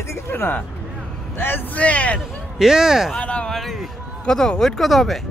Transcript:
কিছু না। That's it. Yeah. কত ওয়েট কত হবে?